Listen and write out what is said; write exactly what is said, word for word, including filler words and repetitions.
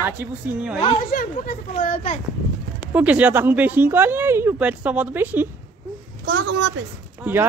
Ativa o sininho aí. Ô, Júnior, por que você falou eu, Pet? Porque você já tá com um peixinho com a linha aí. O Pet só volta o peixinho. Coloca um lá, peixe. Já.